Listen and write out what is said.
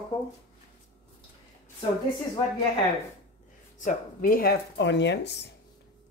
So this is what we are having. So we have onions.